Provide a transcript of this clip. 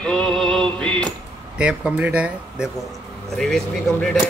Tape complete है, देखो reverse भी कंप्लीट है।